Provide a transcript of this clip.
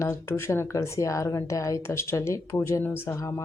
ಟ್ಯೂಷನ್ಗೆ ಕಳಿಸಿ 6 ಗಂಟೆ ಆಯಿತು. ಅಷ್ಟರಲ್ಲಿ ಪೂಜೆನೂ ಸಹ.